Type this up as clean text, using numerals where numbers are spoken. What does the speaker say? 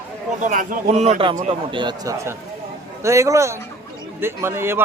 15 মোটামুটি। আচ্ছা আচ্ছা, তো এগুলো মানে এবার।